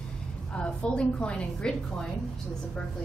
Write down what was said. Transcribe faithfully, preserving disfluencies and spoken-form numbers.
Uh, FoldingCoin and Gridcoin, which is a Berkeley